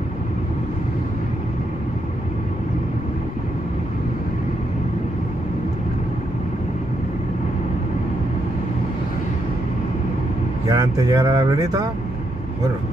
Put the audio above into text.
Ya antes de llegar a la glorieta, bueno,